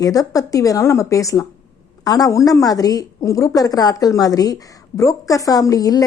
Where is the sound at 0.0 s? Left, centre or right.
Centre.